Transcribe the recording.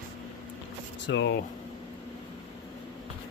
So.